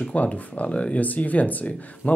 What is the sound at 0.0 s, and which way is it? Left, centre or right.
Speech, left.